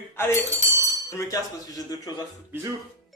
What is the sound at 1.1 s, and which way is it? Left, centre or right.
Speech, left.